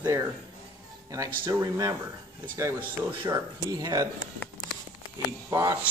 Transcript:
There, and I still remember, this guy was so sharp. He had a box.